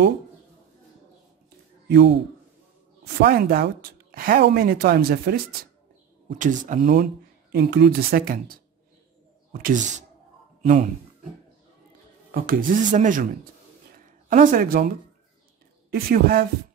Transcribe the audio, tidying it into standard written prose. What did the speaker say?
You find out how many times the first, which is unknown, includes the second, which is known. Okay, this is a measurement. Another example, if you have